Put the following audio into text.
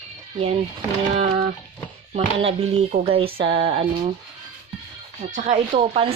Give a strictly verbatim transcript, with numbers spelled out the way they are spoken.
Yan, mga mga nabili ko guys sa ano. At saka ito, pansit.